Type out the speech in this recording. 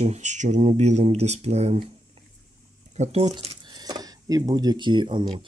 З чорно-білим дисплеєм катод і будь-який анод.